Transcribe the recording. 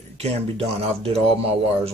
It can be done. I've did all my wires.